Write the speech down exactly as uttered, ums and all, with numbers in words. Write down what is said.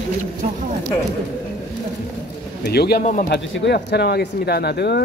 네, 여기 한 번만 봐주시고요. 촬영하겠습니다. 하나, 둘.